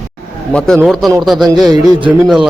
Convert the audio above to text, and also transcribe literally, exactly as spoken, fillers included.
ಮತ್ತೆ ನೋಡ್ತಾ ನೋಡ್ತಾ ಇದ್ದಂಗೆ ಇಡೀ ಜಮೀನೆಲ್ಲ.